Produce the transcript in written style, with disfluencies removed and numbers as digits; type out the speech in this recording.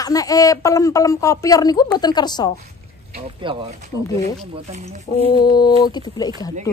Nek pelem-pelem kopyor niku mboten kersa. Kopyor. Nggih. Mboten. Oh, iki digoleki gadung.